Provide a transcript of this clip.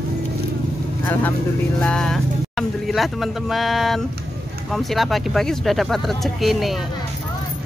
Alhamdulillah. Alhamdulillah teman-teman. Mom Sila pagi-pagi sudah dapat rezeki nih.